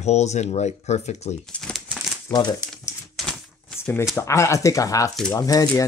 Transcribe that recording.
Holes in right perfectly. Love it. It's gonna make the, I think I have to. I'm handy.